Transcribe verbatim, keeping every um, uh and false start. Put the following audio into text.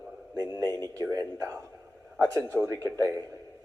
നിന്നെ എനിക്ക് വേണ്ട. അച്ഛൻ ചോദിക്കട്ടെ.